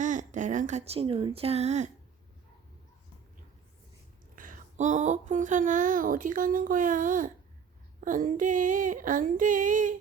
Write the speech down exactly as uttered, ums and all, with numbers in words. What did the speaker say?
나랑 같이 놀자. 어, 풍선아, 어디 가는 거야? 안 돼, 안 돼.